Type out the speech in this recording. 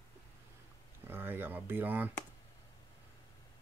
All right, got my beat on.